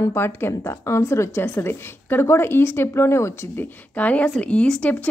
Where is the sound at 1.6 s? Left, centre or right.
Left.